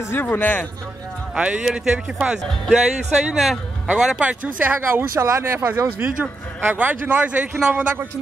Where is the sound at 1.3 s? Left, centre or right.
Centre.